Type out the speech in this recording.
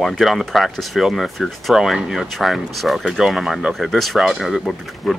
Get on the practice field, and if you're throwing, try and so okay, go in my mind, okay, this route, would